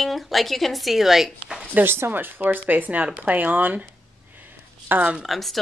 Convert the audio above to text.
Like you can see, like there's so much floor space now to play on. I'm still